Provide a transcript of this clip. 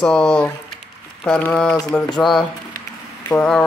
All patternized, let it dry for an hour.